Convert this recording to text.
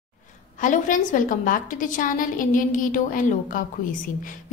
Hello friends, welcome back to the channel Indian Keto and Low Carb Cuisine.